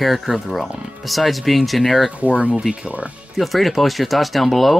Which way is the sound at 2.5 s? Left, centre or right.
Centre.